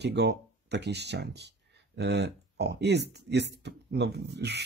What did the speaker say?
Takiej ścianki. O, jest no, już.